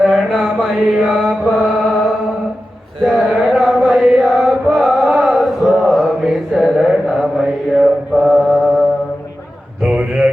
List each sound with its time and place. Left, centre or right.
0.0 s mantra: centre
3.0 s chant: centre
9.8 s a sound: centre